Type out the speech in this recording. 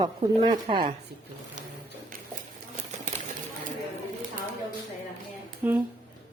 ขอบคุณมากค่ะ 10 ตัว อืม